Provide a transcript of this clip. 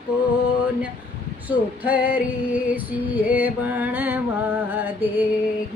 कोन्या, सुथरी सी ए बणवा देगी।